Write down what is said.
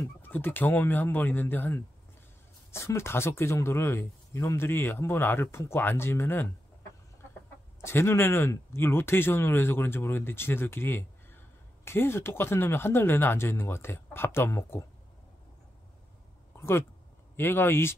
그때 경험이 한 번 있는데 한 25개 정도를 이놈들이 한번 알을 품고 앉으면은 제 눈에는 이게 로테이션으로 해서 그런지 모르겠는데 지네들끼리 계속 똑같은 놈이 한 달 내내 앉아있는 것 같아요. 밥도 안 먹고. 그러니까 얘가